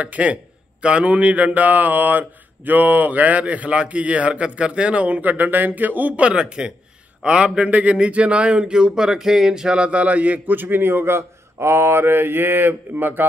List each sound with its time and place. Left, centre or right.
0.0 s speech: right
5.2 s speech: right
6.3 s speech: right
7.7 s speech: right
10.4 s a man's voice: right
11.7 s mantra: right